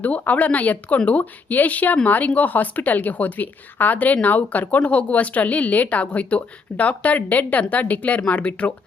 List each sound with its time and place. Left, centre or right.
0.0 s a woman's voice: left